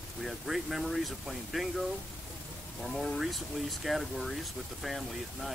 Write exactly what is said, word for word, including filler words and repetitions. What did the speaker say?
We have great memories of playing bingo, or more recently, categories with the family at night.